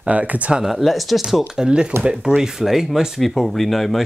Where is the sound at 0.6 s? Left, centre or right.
Centre.